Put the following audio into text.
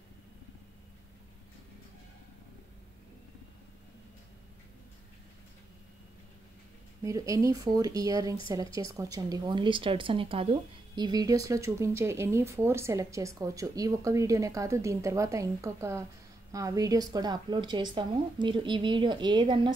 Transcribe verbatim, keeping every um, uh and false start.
మీరు any four ear rings select చేసుకోవచ్చండి. Only studs అనే కాదు, ఈ వీడియోస్లో చూపించే any four select చేసుకోవచ్చు. ఈ ఒక్క వీడియోనే కాదు, దీని తర్వాత ఇంకొక వీడియోస్ కూడా అప్లోడ్ చేస్తాము. మీరు ఈ వీడియో ఏదన్నా.